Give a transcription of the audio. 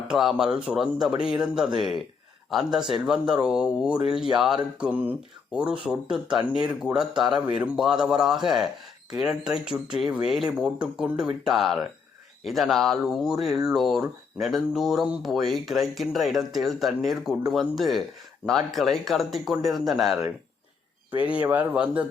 வற்றாமல் சுரந்தபடி இருந்தது. அந்த செல்வந்தரோ ஊரில் யாருக்கும் ஒரு சொட்டு தண்ணீர் கூட தர விரும்பாதவராக கிணற்றைச் சுற்றி வேலி போட்டுக்கொண்டு விட்டார். இதனால் ஊரில் உள்ளோர் நெடுந்தூரம் போய் கிடைக்கின்ற இடத்தில் தண்ணீர் கொண்டு வந்து நாட்களை கடத்தி கொண்டிருந்தனர். பெரியவர் வந்து